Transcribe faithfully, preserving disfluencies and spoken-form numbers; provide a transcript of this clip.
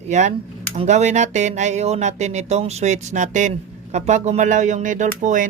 Yan. Ang gawin natin ay i-on natin itong switch natin. Kapag gumalaw yung needle point,